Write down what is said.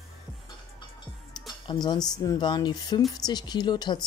Ansonsten waren die 50 Kilo tatsächlich.